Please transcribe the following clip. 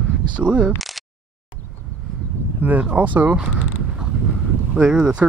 used to live. And then also later the third